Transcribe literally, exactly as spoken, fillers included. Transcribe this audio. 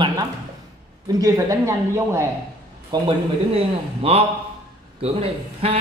Mạnh lắm. Bên kia phải đánh nhanh giống hề, còn mình mình đứng yên này. Một, cưỡng đi, hai.